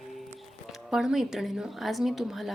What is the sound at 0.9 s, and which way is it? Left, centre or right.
A woman's voice, centre.